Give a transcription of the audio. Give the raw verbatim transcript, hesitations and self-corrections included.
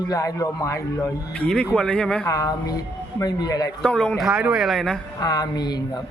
ลายโลมาเลย ผีไม่ควรเลยใช่ไหม อามีไม่มีอะไร ต้องลงท้ายด้วยอะไรนะ อามีนครับ